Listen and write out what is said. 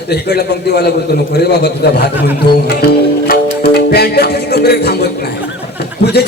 तर इकडला पंक्तीवाला बोलतो, नको रे बाबा तुझा भात म्हणतो. पॅन्ट तिची कमरेत थांबत नाही. पूजेच्या.